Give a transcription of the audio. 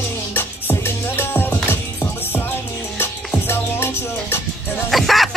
Say you never ever leave from beside me, 'cause I want you. And I.